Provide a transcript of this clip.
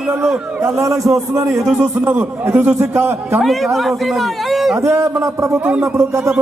పిల్లలు కళ్యాణ లక్ష్మి వస్తుందని ఎదురు చూస్తున్నారు. ఎదురు చూసి కళ్ళు కాయబోతున్నది. అదే మన ప్రభుత్వం ఉన్నప్పుడు గత.